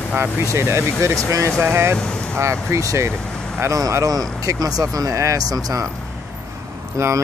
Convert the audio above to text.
I appreciate it. Every good experience I had, I appreciate it. I don't kick myself in the ass sometimes. You know what I